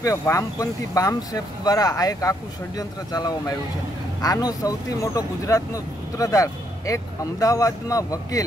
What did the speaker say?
વામપંથી બામસેફ દ્વારા આ એક આખું ષડયંત્ર ચલાવવામાં આવ્યું છે. આનો સૌથી મોટો ગુજરાતનો સૂત્રધાર એક અમદાવાદમાં વકીલ.